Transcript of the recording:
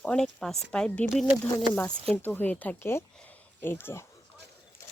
অনেক মাছ পায়, বিভিন্ন ধরনের মাছ কিন্তু হয়ে থাকে। এই যে।